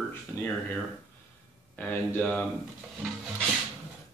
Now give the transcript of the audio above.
Birch veneer here, and.